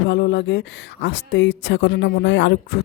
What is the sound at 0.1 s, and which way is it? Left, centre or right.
Speech, left.